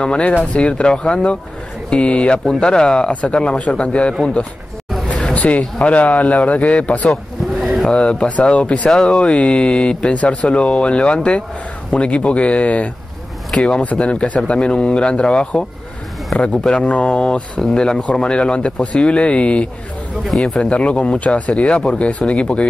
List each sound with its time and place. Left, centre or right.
0.0 s speech: centre
5.0 s a sound: centre
5.9 s a man's voice: centre
7.6 s a sound: centre
7.9 s speech: centre
20.2 s speech: centre